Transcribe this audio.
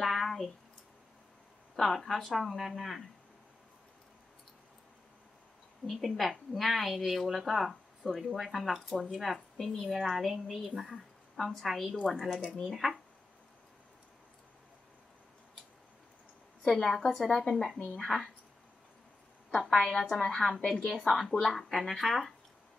ลาย สอดเข้าช่องด้านหน้า นี่เป็นแบบง่ายเร็วแล้วก็สวยด้วยสำหรับคนที่แบบไม่มีเวลาเร่งรีบนะคะต้องใช้ด่วนอะไรแบบนี้นะคะ เสร็จแล้วก็จะได้เป็นแบบนี้นะคะ ต่อไปเราจะมาทำเป็นเกสรกุหลาบกันนะคะ